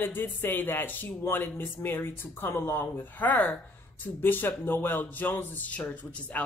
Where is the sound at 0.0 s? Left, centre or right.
Left.